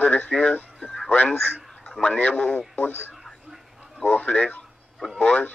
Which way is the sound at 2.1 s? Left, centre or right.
Left.